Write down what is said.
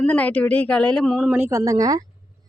வந்து நைட்டு விடிய காலையில் 3 மணிக்கு வந்தேங்க.